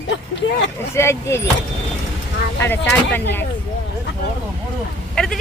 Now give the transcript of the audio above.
சரி சரி, அட ஸ்டார்ட் பண்ணியாச்சு. எடுத்துட்டு.